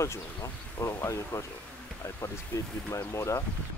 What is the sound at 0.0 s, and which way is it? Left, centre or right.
Speech, left.